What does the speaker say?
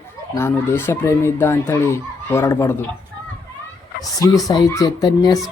ನಾನು ದೇಶ ಪ್ರೇಮಿ ಇದ್ದ ಅಂಥೇಳಿ ಹೋರಾಡಬಾರ್ದು. ಶ್ರೀ ಸಾಯಿ ಚೈತನ್ಯ.